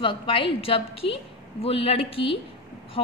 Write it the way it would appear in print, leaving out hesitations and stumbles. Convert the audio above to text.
वक्त, वाइल जबकि वो लड़की।